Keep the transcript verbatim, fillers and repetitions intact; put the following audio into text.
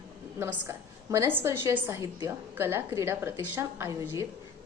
नमस्कार. मनस्पर्शीय साहित्य कला क्रीडा प्रतिष्ठान आयोजित.